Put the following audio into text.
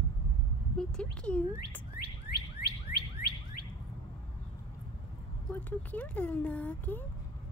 You're too cute. You're too cute, little Nugget.